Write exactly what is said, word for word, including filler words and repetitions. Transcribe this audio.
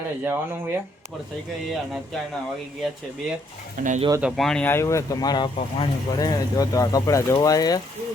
જવાનું છે પર થઈ ગઈ અને અત્યારના વાગી ગયા છે બે. અને જો તો પાણી આવ્યું હોય તો મારા પપ્પા પાણી ભરે. જો તો આ કપડાં ધોવાય.